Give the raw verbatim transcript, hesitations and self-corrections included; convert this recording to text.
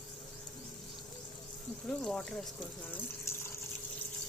ఇప్పుడు వాటర్ వేసుకుంటున్నాను.